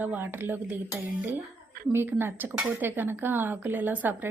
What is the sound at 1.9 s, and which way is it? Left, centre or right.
A woman's voice, right.